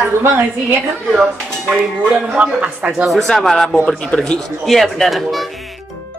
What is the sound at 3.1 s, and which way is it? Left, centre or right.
Speech, centre.